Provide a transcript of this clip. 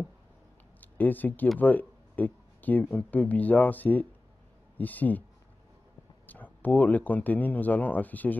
Et ce qui est vrai et qui est un peu bizarre, c'est ici. Pour le contenu, nous allons afficher.